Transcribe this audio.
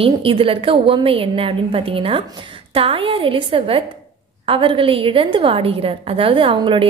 இதில் இருக்க உவமை என்ன அப்படின்னு பார்த்தீங்கன்னா, தாயார் எலிசபெத் அவர்களை இழந்து வாடுகிறார். அதாவது அவங்களுடைய